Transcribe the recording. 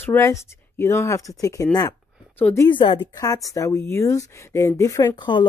Rest, you don't have to take a nap. So these are the cards that we use. They're in different colors.